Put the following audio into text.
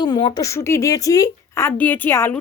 মটরশুঁটি দিয়েছি আর দিয়েছি আলু।